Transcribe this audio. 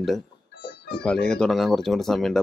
കളിയൊക്കെ തുടങ്ങാൻ കുറച്ചും കൂടെ സമയമുണ്ട്.